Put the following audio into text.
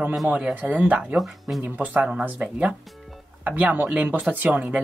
Promemoria sedentario, quindi impostare una sveglia. Abbiamo le impostazioni.